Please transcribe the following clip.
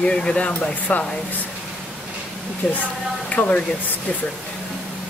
You're going to go down by fives because color gets different.